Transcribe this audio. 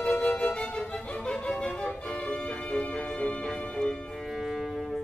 (no speech)